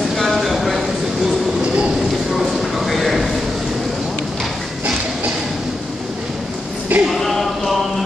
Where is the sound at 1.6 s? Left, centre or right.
Centre.